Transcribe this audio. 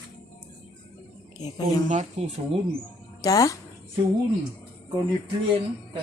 แกก็ยัง มาที่ศูนย์ จ้ะ ศูนย์ก็นี่เปลี่ยนแต่